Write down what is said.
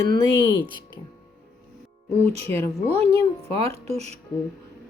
Синички. У червонім фартушку.